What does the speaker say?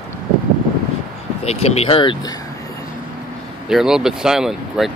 They can be heard. They're a little bit silent right